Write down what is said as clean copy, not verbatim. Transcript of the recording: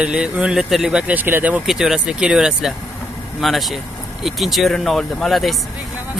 10 litrlik baklashkalarda ham olib ketaverasizlar, kelaverasizlar. Mana shu ikkinchi o'rinni oldi. Молодец.